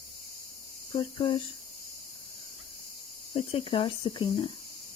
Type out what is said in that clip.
Pırpır ve tekrar sık iğne.